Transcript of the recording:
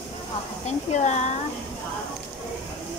Okay, thank you ah.